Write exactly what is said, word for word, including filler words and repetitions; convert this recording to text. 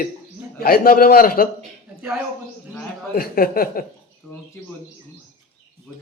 आहेत ना आपल्या महाराष्ट्रात? ते आहे हो, पण नाही, पण तुमची बुद्धी.